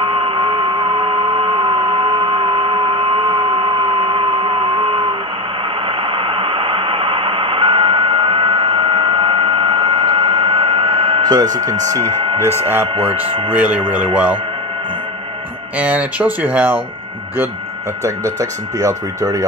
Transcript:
So as you can see, this app works really, really well. And it shows you how good the Tecsun PL-330